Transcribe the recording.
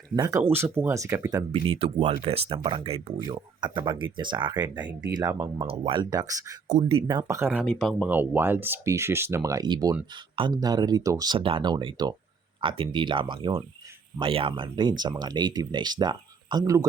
Nakausap ko nga si Kapitan Benito Gualvez ng Barangay Buyo at nabanggit niya sa akin na hindi lamang mga wild ducks kundi napakarami pang mga wild species ng mga ibon ang naririto sa Danao na ito. At hindi lamang yon, mayaman rin sa mga native na isda ang lugar.